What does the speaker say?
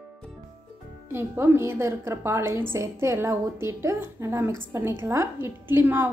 இப்போ மீதம் இருக்கிற பாலையும் சேர்த்து எல்லாம் ஊற்றிட்டு நல்லா மிக்ஸ் பண்ணிக்கலாம். இட்லி மாவு.